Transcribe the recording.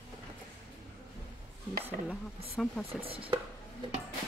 Mais celle-là, sympa celle-ci.